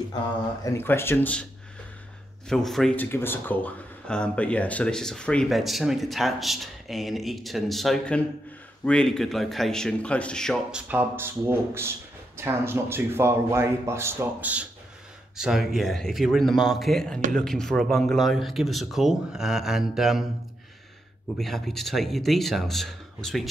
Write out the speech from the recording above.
Any questions, feel free to give us a call. But yeah, so this is a 3-bed semi-detached in Eaton Socon. Really good location, close to shops, pubs, walks, towns not too far away, bus stops. So yeah, if you're in the market and you're looking for a bungalow, give us a call and we'll be happy to take your details. We'll speak to